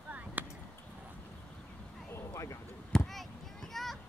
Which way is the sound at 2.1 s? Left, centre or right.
Left.